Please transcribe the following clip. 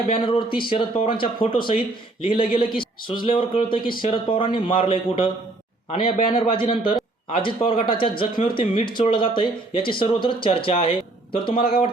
बॅनरवरती शरद पवारांच्या फोटोसहित लिहिलं गेलं की सुजल्यावर कळतं की शरद पवारांनी मारलंय कुठं. आणि या बॅनरबाजीनंतर अजित पवार गटाच्या जखमेवरती मीठ चोळलं जातंय याची सर्वत्र चर्चा आहे. तर तुम्हाला काय वाटतं?